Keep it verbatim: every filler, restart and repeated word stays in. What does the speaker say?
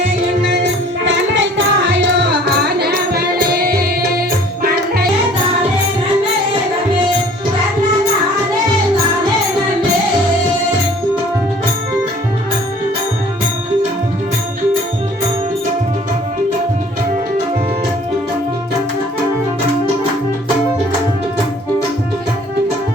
எங்கள் தந்தை தாயோ ஆனவளே. மண்டையே தானே நன்னே நன்னே தன்னே தானே தானே நன்னே.